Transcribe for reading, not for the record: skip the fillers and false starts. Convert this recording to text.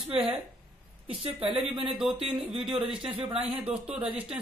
पे है। इससे पहले भी मैंने 2-3 वीडियो रेजिस्टेंस पे बनाई है। दोस्तों रेजिस्टेंस।